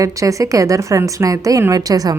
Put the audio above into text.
చేసి కేదార్ ఫ్రెండ్స్ని అయితే ఇన్వైట్ చేసాము.